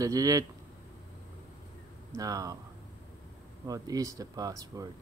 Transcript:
Did it? Now, what is the password?